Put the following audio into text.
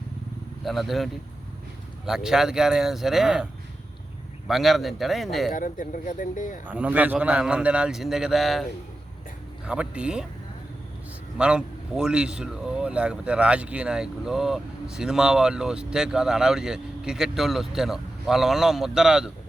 దాని అర్థం ఏంటి? లక్షాధికారి అయినా సరే బంగారం తింటాడా ఏంది? బంగారం తినరు కదండి. అన్నం ఉప్పు వేసుకుని అన్నం తినాల్సిందే కదా. కాబట్టి మనం పోలీసులు లేకపోతే రాజకీయ నాయకులు, సినిమా వాళ్ళు వస్తే కాదు, హడావిడి క్రికెట్ వాళ్ళు వస్తేనో వాళ్ళ వల్ల ముద్ద రాదు.